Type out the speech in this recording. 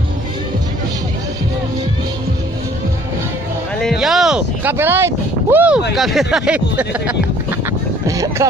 Yo! Copyright! Woo! Copyright!